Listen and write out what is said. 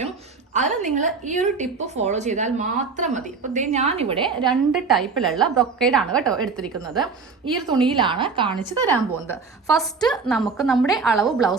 അതിന് നിങ്ങൾ ഈ ഒരു ടിപ്പ് ഫോളോ ചെയ്താൽ മാത്രം മതി. അപ്പോൾ ദേ ഞാനിവിടെ രണ്ട് ടൈപ്പിലുള്ള ബ്രൊക്കേഡാണ് കേട്ടോ എടുത്തിരിക്കുന്നത്. ഈ ഒരു തുണിയിലാണ് കാണിച്ചു തരാൻ പോകുന്നത്. ഫസ്റ്റ് നമുക്ക് നമ്മുടെ അളവ് ബ്ലൗസ്.